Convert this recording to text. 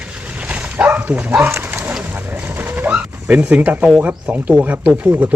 ตัวสองตัว เป็นสิงตาโตครับสองตัวครับตัวผู้กับ